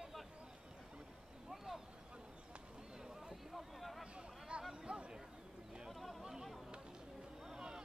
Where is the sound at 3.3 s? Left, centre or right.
Centre.